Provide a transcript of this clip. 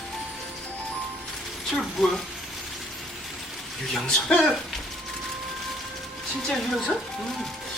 저게 뭐야? 유령선. 진짜 유령선?